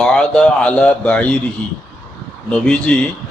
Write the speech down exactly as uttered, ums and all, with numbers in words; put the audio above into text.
আদা আলা বাঈরিহি, নবীজি।